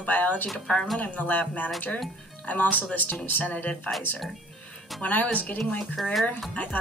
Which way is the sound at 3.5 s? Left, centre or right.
Left.